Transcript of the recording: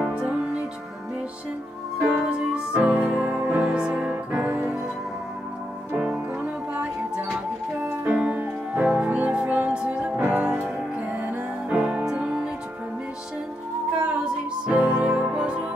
Don't need your permission, 'cause you said it was okay. Gonna bite your doggy girl from the front to the back, and I don't need your permission, 'cause you said it was.